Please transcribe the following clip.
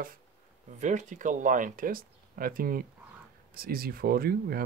Vertical line test. I think it's easy for you. We have.